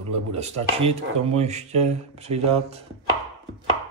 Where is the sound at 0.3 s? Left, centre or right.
Centre.